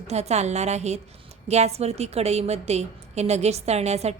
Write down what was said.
चालणार आहेत. गॅसवरती कढईमध्ये हे नगेट्स तळण्यासाठी.